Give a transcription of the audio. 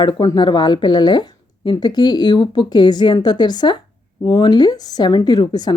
ఆడుకుంటున్నారు వాళ్ళ పిల్లలే. ఇంతకీ ఈ ఉప్పు కేజీ ఎంతో తెలుసా? Only 70 rupees.